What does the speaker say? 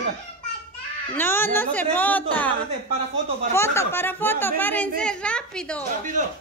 No, no se bota. Para foto, para foto, para foto, párense rápido. Rápido.